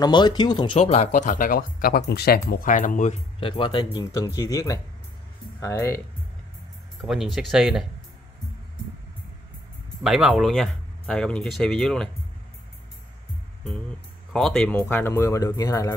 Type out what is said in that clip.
Nó mới thiếu thùng xốp là có thật đây các bác cùng xem 1250. Rồi các bác thấy nhìn từng chi tiết này. Đấy. Các bác nhìn sexy này. 7 màu luôn nha. Đây các bác nhìn sexy phía dưới luôn này. Ừ. Khó tìm 1250 mà được như thế này là.